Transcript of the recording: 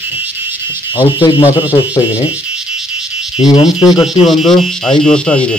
Outside ಮಾತ್ರ ತೋರಿಸ್ತಾ ಇದ್ದೀನಿ. ಈ ಹೋಮ್ ಸ್ಟೇ ಕಟ್ಟಿ ಒಂದು 5 ವರ್ಷ ಆಗಿದೆ.